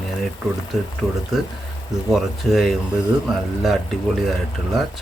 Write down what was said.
ഇങ്ങനെ ഇട്ടുകൊടുത്ത് ഇട്ടുകൊടുത്ത് ഇത് കുറച്ച് കഴിയുമ്പോൾ ഇത് നല്ല അടിപൊളിയായിട്ടുള്ള.